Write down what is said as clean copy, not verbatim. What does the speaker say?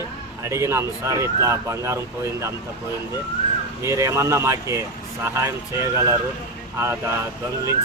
అడిగినాము, sir ఇట్లా బంగారం పోయింది, అంత పోయింది, మీరేమన్నా మాకు సహాయం చేయగలరు, దొంగిలించి.